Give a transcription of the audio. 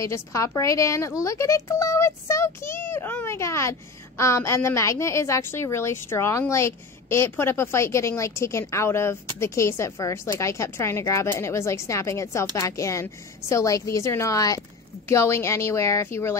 They just pop right in. Look at it glow. It's so cute. Oh my God. And the magnet is actually really strong. Like, it put up a fight getting like taken out of the case at first. Like, I kept trying to grab it and it was like snapping itself back in. So like, these are not going anywhere. If you were